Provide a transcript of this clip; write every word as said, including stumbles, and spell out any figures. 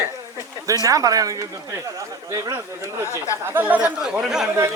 ദേ ഞാൻ പറയാം, നിങ്ങൾ നിർത്തി. ദേ ഇവിടെ സെന്റർ വെച്ചേ. ഓരോ മിനിറ്റ്.